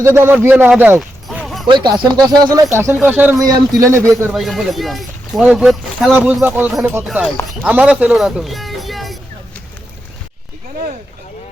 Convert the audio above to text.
যদি আমার বিয়ে না দাও, ওই কাসেম কষা আছে না, কাসেম কষার মেয়ে আমি তুলে নিয়ে বিয়ে করবাইকে বলে দিলাম। পরে যে খেলা বুঝবা কত ধানে কত তাই, আমারও চেনো না তুমি।